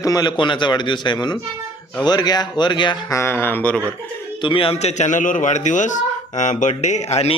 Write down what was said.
तुम्हाला कोणाचा वाढदिवस आहे म्हणून. वर घ्या, वर घ्या. हां, बरोबर. तुम्ही आमच्या चॅनलवर वाढदिवस, बड्डे आणि.